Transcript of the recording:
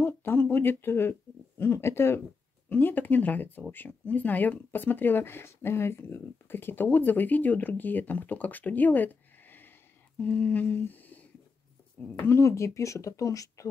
Там будет, ну, это мне так не нравится, в общем. Не знаю, я посмотрела какие-то отзывы, видео другие, там кто как что делает. Многие пишут о том, что